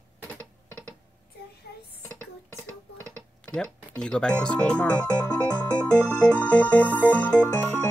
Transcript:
Do I have school tomorrow? Yep, you go back to school tomorrow.